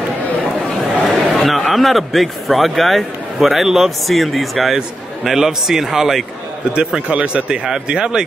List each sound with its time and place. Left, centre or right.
1.0 s a man's voice: centre
6.9 s a man's voice: centre